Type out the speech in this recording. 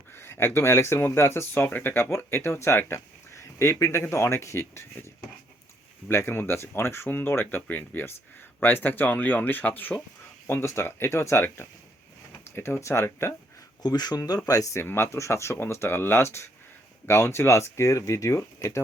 একদম অ্যালেক্সের মধ্যে আছে, সফট একটা কাপড়। এটা হচ্ছে আরেকটা, এই প্রিন্টটা কিন্তু অনেক হিট, এই যে ব্ল্যাকের মধ্যে আছে, অনেক সুন্দর একটা print viewers. Price থাকছে অনলি অনলি 750 টাকা। এটা হচ্ছে আরেকটা, এটা হচ্ছে আরেকটা খুবই সুন্দর, প্রাইস সেম, মাত্র 750 টাকা। লাস্ট গাউন ছিল আজকের ভিডিওর এটা।